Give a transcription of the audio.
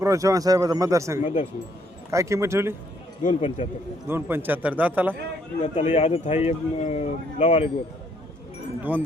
चव्हाण साहेबाचा मतदारसंघ. मतदारसंघ. काय किंमत ठेवली? 2.75. 2.75. दाताला? त्याला आदत आहे, लावाले दोन. दोन.